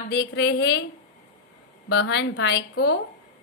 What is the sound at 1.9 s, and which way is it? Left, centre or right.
Speech, left.